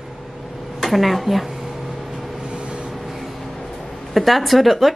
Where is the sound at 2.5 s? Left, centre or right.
Right.